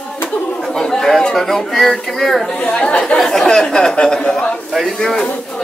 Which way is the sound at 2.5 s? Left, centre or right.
Left.